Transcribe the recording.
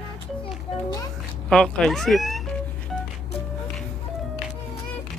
Okay, sit.